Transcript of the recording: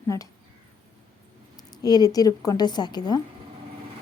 ನೋಡಿ, ಈ ರೀತಿ ರುಬ್ಕೊಂಡ್ರೆ ಸಾಕಿದು.